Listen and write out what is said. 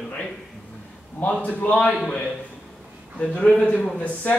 Right? Multiplied with the derivative of the second.